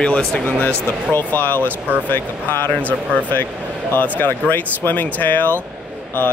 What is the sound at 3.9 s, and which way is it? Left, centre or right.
Speech, left.